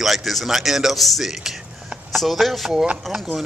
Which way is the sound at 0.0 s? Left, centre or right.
Centre.